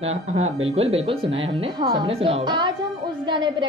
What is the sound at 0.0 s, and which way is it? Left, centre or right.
Speech, right.